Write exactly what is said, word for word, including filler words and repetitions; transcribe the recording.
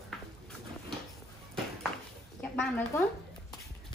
ចាប់បាននៅកូន?